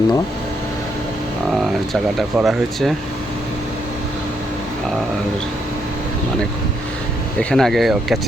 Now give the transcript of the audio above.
জায়গাটা করা হয়েছে। আর মানে এখানে আগে।